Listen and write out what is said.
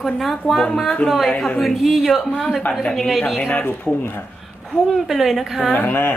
คนหน้ากว้างมากเลยค่ะพื้นที่เยอะมากเลยคุณจะทำยังไงดีคะ ทำให้หน้าดูพุ่งค่ะ พุ่งไปเลยนะคะ พุ่งมาข้างหน้า